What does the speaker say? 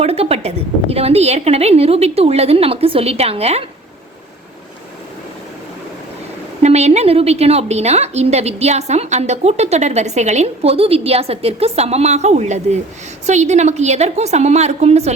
கொடுக்கப்பட்டது. இதை வந்து ஏற்கனவே நிரூபித்து உள்ளதுன்னு நமக்கு சொல்லிட்டாங்க. நம்ம என்ன நிரூபிக்கணும் அப்படின்னா, இந்த வித்தியாசம் அந்த கூட்டுத்தொடர் வரிசைகளின் பொது வித்தியாசத்திற்கு சமமாக உள்ளது. ஸோ இது நமக்கு எதற்கும் சமமாக இருக்கும்னு.